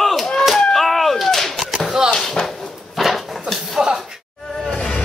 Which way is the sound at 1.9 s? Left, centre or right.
Centre.